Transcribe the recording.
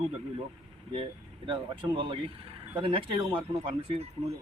হইল যে এটা অ্যাকশন লওয়ার লাগি, যাতে নেক্সট এরকম আর কোনো ফার্মেসি কোনো।